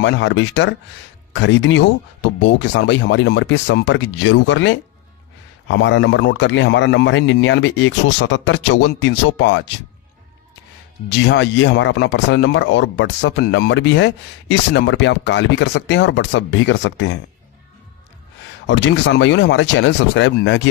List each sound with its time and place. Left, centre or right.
0.0 s speech: left
11.1 s speech: left
18.7 s speech: left